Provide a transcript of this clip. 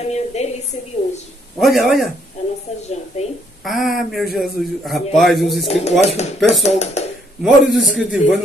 A minha delícia de hoje. Olha, olha. A nossa janta, hein? Ah, meu Jesus. Rapaz, os inscritos, eu acho que o pessoal, a maioria dos inscritos de Ivânia.